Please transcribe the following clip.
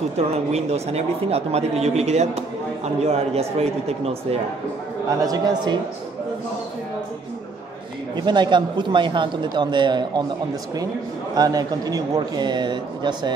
To turn on Windows and everything, automatically you click there and you are just ready to take notes there. And as you can see, even I can put my hand on the screen and I continue work just.